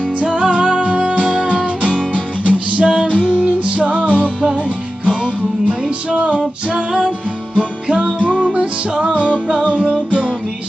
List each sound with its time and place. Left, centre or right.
0.2 s music: right
1.4 s music: left
1.6 s music: right
4.4 s music: right